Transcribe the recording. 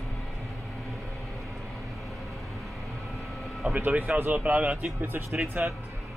Aby to vycházelo právě na těch 540.